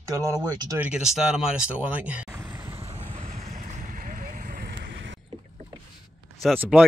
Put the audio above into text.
Got a lot of work to do to get a starter motor still, I think. So it's a bloke.